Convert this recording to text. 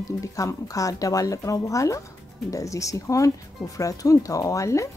እንዲህ ካደባለቅነው በኋላ እንደዚህ ሲሆን ውፍረቱን እንተወዋለን።